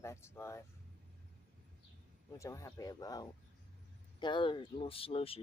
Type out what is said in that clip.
Back to life, which I'm happy about. Got other little solutions.